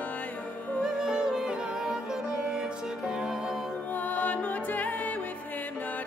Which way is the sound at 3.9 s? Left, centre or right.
Left.